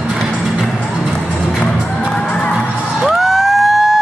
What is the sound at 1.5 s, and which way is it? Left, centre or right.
Music, left.